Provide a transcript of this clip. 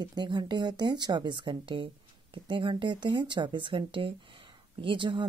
कितने घंटे होते हैं? 24 घंटे। कितने घंटे होते हैं? 24 घंटे। ये जो हम।